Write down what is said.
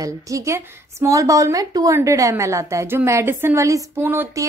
ठीक है। Small bowl में 200 ml आता है। जो मेडिसिन वाली स्पून होती है।